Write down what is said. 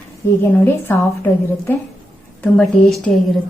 ಹೀಗೆ ನೋಡಿ ಸಾಫ್ಟಾಗಿರುತ್ತೆ, ತುಂಬ ಟೇಸ್ಟಿಯಾಗಿರುತ್ತೆ.